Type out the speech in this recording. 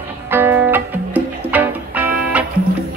(no speech)